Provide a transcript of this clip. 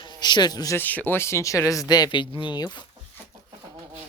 Що вже осінь через 9 днів.